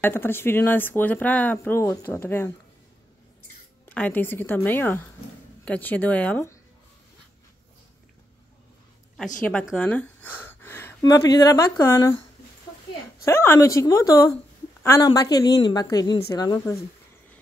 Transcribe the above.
Aí tá transferindo as coisas pro outro, ó, tá vendo? Aí tem isso aqui também, ó. Que a tia deu ela. A tia é bacana. O meu apelido era bacana. Por quê? Sei lá, meu tio que botou. Ah, não, Baqueline, Baqueline, sei lá, alguma coisa assim.